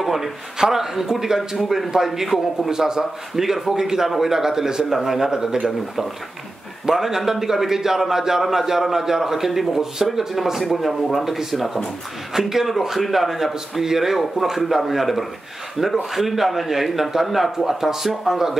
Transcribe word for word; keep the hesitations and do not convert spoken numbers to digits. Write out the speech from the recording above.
Goni hara nkuti kan cirube ni pay ngi ko ngokunu sasa mi gar foke kitano ko ida gatele sella ngai na daga gajangi ko tawte bana nyandan diga me ke jara na jara na jara na jara ka kendi mo ko serenga tina masibo nyamuru anta kisina kama khinkeno do khirinda na nya parce que yere o kuna khirinda no nya de berne ne do khirinda na nyai nan tan na to attention anga.